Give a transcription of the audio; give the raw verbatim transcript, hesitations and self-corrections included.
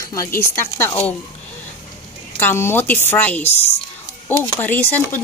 Mag-stock ta og kamote fries. Og parisan pud.